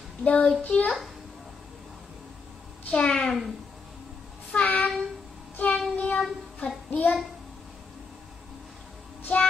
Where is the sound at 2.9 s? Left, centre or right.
Centre.